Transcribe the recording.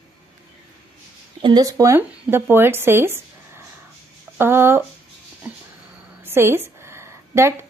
In this poem, the poet says that